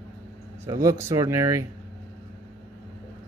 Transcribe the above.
So it looks ordinary.